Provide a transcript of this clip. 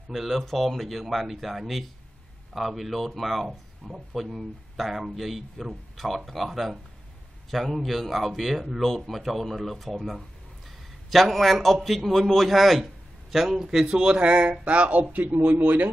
នៅលើ form ដែលយើងបាន design នេះឲ្យវា load មកពេញតាមយាយរូបថតទាំងអស់ហ្នឹងអញ្ចឹងយើងឲ្យវា load មកចូលនៅលើ form ហ្នឹងអញ្ចឹងបាន object មួយមួយហើយអញ្ចឹងគេសួរថាតើ object មួយមួយហ្នឹង។